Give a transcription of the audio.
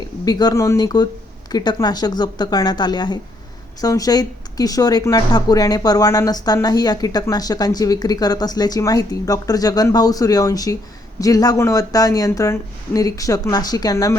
बिगर नोंदणीकृत कीटकनाशक जप्त करण्यात आले आहे. संशयित किशोर एकनाथ ठाकूर याने परवाना नसतानाही या कीटकनाशकांची विक्री करत असल्याची माहिती डॉक्टर जगनभाऊ सूर्यवंशी, जिल्हा गुणवत्ता नियंत्रण निरीक्षक, नाशिक यांना मिळाली.